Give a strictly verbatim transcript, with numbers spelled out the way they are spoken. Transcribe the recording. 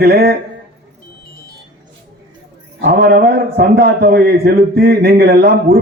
அவரவர் சந்தா தொகையை செலுத்தி நீங்கள் எல்லாம்.